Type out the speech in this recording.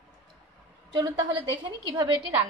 চলুন তাহলে দেখে নিই কীভাবে এটি রান্না।